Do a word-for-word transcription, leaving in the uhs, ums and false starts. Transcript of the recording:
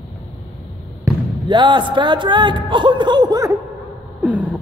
Yes, Patrick! Oh, no way!